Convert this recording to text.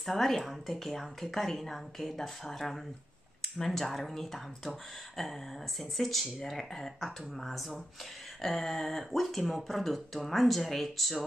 Variante che è anche carina anche da far mangiare ogni tanto senza eccedere a Tommaso. Ultimo prodotto mangereccio.